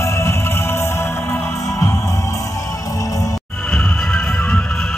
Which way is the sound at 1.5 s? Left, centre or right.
Left.